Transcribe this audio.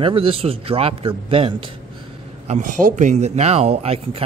Whenever this was dropped or bent, I'm hoping that now I can kind